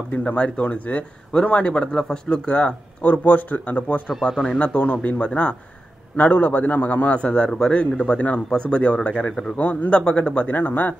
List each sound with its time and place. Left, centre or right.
0.1 s speech: left
1.9 s speech: centre
3.1 s a man's voice: left
4.2 s speech: centre
4.6 s speech: left
9.6 s a man's voice: left
9.8 s speech: left
10.5 s a man's voice: left